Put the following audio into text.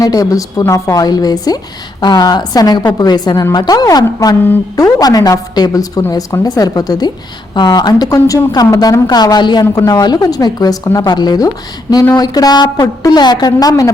Table spoon of oil వేసి శనగపప్పు వేసాను అనమాట. 1 to 1.5 table spoon వేసుకుంటే సరిపోతుంది. అంటే కొంచెం కమ్మదనం కావాలి అనుకున్న వాళ్ళు కొంచెం ఎక్కువ వేసుకున్నా పర్లేదు. నేను ఇక్కడ పొట్టు లేకుండా.